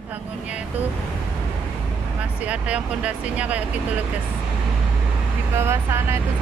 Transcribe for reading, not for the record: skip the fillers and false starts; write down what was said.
Bangunnya itu masih ada yang pondasinya kayak gitu loh guys. Di bawah sana itu.